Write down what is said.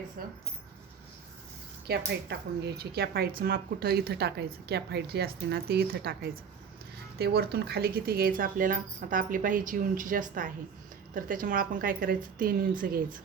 Cap height टाकून घ्यायची. Cap हाईटचं माप कुठं? इथं टाकायचं. कॅप हाईट जी असते ना, ते इथं टाकायचं. ते वरतून खाली किती घ्यायचं आपल्याला? आता आपली बाहीची उंची जास्त आहे, तर त्याच्यामुळे आपण काय करायचं? 3 इंच घ्यायचं.